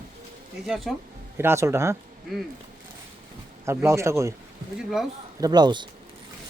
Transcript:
এই যে আঁচল। এটা আঁচলটা, হ্যাঁ। আর ব্লাউজটা কই? এই যে ব্লাউজ। এটা ব্লাউজ।